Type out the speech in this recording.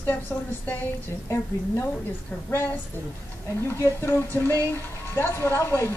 Steps on the stage and every note is caressed and you get through to me. That's what I'm waiting.